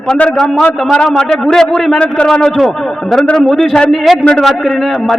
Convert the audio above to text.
15 ગામમાં તમારા માટે પૂરેપૂરી મહેનત કરવાનો છું. નરેન્દ્ર મોદી સાહેબની એક મિનિટ વાત કરીને મારી.